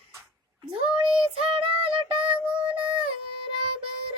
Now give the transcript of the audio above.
झोळी झाडाला टांगून राब.